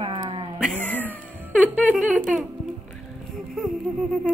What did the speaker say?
Five.